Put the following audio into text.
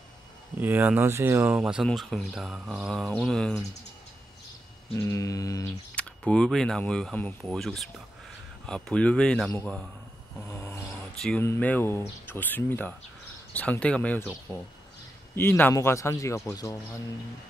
예, 안녕하세요. 마산농사입니다. 오늘 블루베리 나무 한번 보여주겠습니다. 블루베리 나무가 지금 매우 좋습니다. 상태가 매우 좋고, 이 나무가 산지가 벌써 한